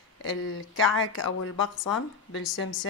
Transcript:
الكعك أو البقصم بالسمسم.